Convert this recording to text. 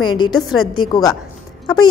വേണ്ടിയിട്ട് ശ്രദ്ധിക്കുക. അപ്പോൾ